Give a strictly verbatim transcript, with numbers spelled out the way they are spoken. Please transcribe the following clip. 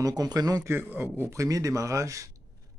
Nous comprenons qu'au premier démarrage,